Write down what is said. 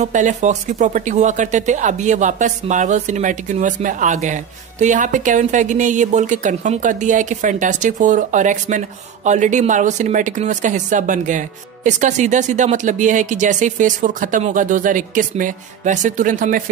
पहले फॉक्स की प्रॉपर्टी हुआ करते थे, अब ये वापस Marvel cinematic universe में आ गए हैं। तो यहाँ पे केविन फैगी ने ये बोल के कंफर्म कर दिया है कि फैंटास्टिक फोर और X-Men already Marvel cinematic universe का हिस्सा बन गए हैं। इसका सीधा सीधा मतलब ये है कि जैसे ही फेज 4 खत्म होगा 2021 में, वैसे तुरंत हमें।